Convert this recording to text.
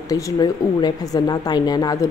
ꯁꯨ ꯂꯣꯏ ꯎꯔꯦ ꯐꯖꯅ ꯇꯥꯏꯅꯅ꯫ ꯑꯗꯨ꯫